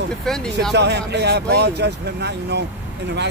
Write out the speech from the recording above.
Defending. You should tell him, hey, I apologize for him not, you know, interacting.